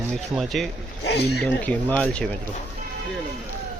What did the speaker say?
મિક્સમાં છે, બિનડંખી માલ છે મિત્રો.